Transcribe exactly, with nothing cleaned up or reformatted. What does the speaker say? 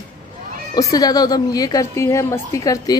उससे ज़्यादा उदम ये करती है, मस्ती करती।